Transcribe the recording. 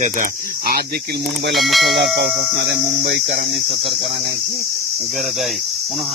आज देखील मुंबईला मुसळधार पाऊस असणार आहे. मुंबईकरांनी सतर्क राहण्याची गरज आहे. म्हणून.